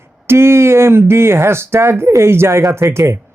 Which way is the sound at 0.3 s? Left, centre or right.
Right.